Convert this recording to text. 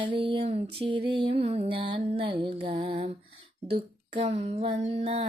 കളിയും ചിരിയും ഞാൻ നൽകാം. ദുഃഖം വന്നാൽ.